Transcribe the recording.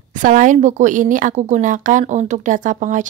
Selain buku ini aku gunakan untuk data pengecekan.